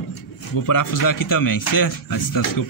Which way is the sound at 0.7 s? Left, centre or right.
Left.